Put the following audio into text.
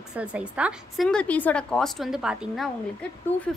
XL size தான். Single பீஸோட cost வந்து பார்த்தீங்கன்னா உங்களுக்கு 250.